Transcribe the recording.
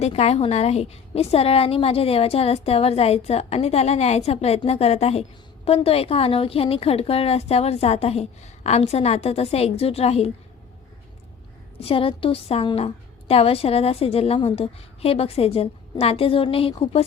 काय होणार आहे? मी सरळ आणि माझ्या देवाच्या रस्त्यावर जायचं आणि त्याला न्यायचा प्रयत्न करत आहे, पण तो एका अनोळखी आणि खडखड रस्त्यावर जात आहे. आमचं नातं तसं एकजूट राहील. शरद, तूच सांग ना. त्यावर शरद हा सेजलला म्हणतो, हे बघ सेजल, नाते जोडणे हे खूपच.